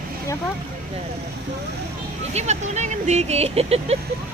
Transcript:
Nyapa? Iki metune ngendi iki?